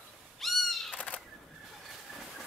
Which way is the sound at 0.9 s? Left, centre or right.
Left.